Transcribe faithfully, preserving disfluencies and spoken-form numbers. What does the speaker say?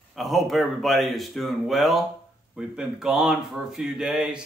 I hope everybody is doing well. We've been gone for a few days.